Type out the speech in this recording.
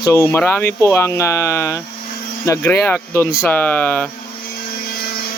So marami po ang nag-react doon sa